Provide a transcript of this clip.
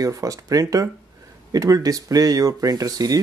Your first printer. It will display your printer series.